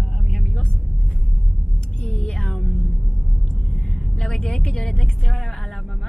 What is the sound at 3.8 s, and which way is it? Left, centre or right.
A woman's voice, centre.